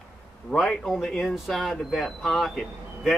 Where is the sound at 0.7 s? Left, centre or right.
Centre.